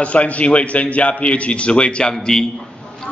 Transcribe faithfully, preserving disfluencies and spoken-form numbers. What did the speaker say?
酸性会增加， P H 值会降低。